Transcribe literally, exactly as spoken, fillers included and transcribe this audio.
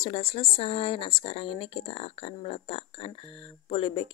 Sudah selesai. Nah, sekarang ini kita akan meletakkan polybag.